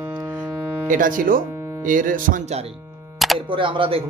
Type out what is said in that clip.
এটা ছিল এর সঞ্চারী। এরপরে আমরা দেখব।